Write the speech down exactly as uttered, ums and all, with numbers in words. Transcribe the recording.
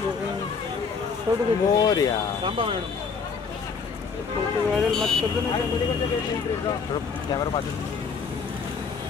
Photo. Morya. Photo viral मत कर दो ना. थोडं कॅमेरा पाहतो.